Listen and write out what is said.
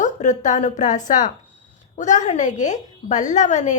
ವೃತ್ತಾನುಪ್ರಾಸ. ಉದಾಹರಣೆಗೆ ಬಲ್ಲವನೇ.